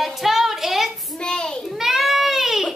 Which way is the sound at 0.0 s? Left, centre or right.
Centre.